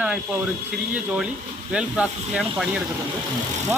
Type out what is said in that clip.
ഇപ്പോൾ ഒരു ചെറിയ ജോലി വേൽ പ്രോസസ്സിലാണ് പണിയെടുക്കുന്നുണ്ട്.